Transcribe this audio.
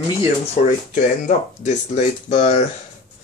Medium for it to end up this late, but.